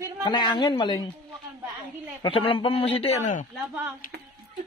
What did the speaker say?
Kena angin paling. Rada mlempem sithik ngono. Lah apa?